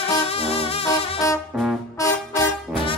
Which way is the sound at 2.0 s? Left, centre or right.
Centre.